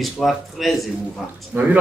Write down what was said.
Histoire très émouvante. Nɔvi.